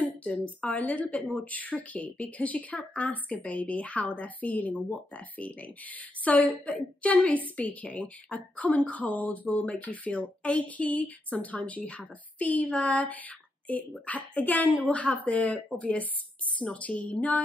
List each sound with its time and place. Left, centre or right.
0.0 s a woman's voice: left